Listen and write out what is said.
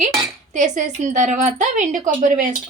తీసేసిన తర్వాత వెండి కొబ్బరి వేసుకో.